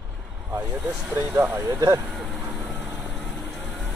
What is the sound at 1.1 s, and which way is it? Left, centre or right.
Speech, right.